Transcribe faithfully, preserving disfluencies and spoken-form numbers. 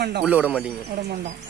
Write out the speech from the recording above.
உள்ள விட மாட்டீங்க. விட மாட்டோம்.